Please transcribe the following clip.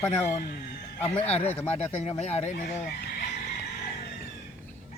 Panahon, ang may-ari ito, madating na may-ari nito.